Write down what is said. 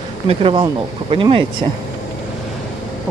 Микроволновку, понимаете?